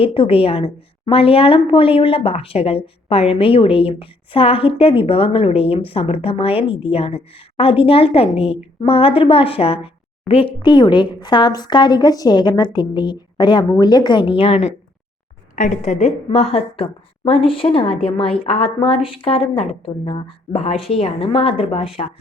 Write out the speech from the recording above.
തുകയാണ്. മലയാളം പോലെയുള്ള ഭാഷകൾ പഴമയുടെയും സാഹിത്യ വിഭവങ്ങളുടെയും സമൃദ്ധമായ നിധിയാണ്. അതിനാൽ തന്നെ മാതൃഭാഷ വ്യക്തിയുടെ സാംസ്കാരിക ശേഖരണത്തിന്റെ ഒരമൂല്യ ഖനിയാണ്. അടുത്തത് മഹത്വം. മനുഷ്യൻ ആദ്യമായി ആത്മാവിഷ്കാരം നടത്തുന്ന ഭാഷയാണ് മാതൃഭാഷ.